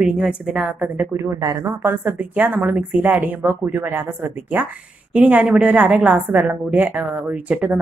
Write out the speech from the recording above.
പിഴിഞ്ഞ് വെച്ചതിനകത്ത് അതിന്റെ കുരു ഉണ്ടായിരുന്നു. അപ്പോൾ അത് ശ്രദ്ധിക്കുക, നമ്മൾ മിക്സിയിൽ ആഡ് ചെയ്യുമ്പോൾ കുരു വരാതെ ശ്രദ്ധിക്കുക. ഇനി ഞാനിവിടെ ഒരു അര ഗ്ലാസ് വെള്ളം കൂടി ഒഴിച്ചിട്ട് ഇത്